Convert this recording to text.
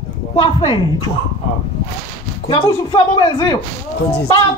Kwafetshwa. Yabuza ubufebe obenziwe.